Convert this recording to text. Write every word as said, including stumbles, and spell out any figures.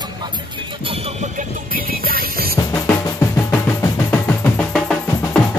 Magmadali at huwag kang mag-atubili dahil.